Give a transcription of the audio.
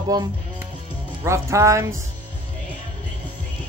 Album, Rough Times.